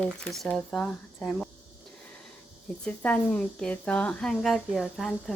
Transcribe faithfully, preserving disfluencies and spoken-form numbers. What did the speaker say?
주셔서 잘 먹. 집사님께서 한갑이어서 한 통.